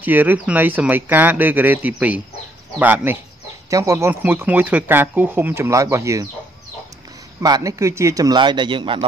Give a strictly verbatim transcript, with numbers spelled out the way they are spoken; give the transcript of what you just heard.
ជាឫសនៃសមីការដឺក្រេទីពីរបាទនេះអញ្ចឹងបងប្អូនក្មួយក្មួយធ្វើការគូហ៊ុំចម្លើយរបស់យើងបាទនេះគឺជាចម្លើយដែលយើងបានដោះ។